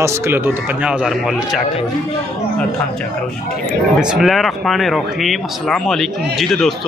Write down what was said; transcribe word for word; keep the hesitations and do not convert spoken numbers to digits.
दस किलो दुद्ध, पंजाह हज़ार मुल। चेक करो जी, थन चेक करो जी। ठीक है। बिस्मिल्लाहिर्रहमानिर्रहीम, अस्सलाम वालेकुम जी। दोस्तों।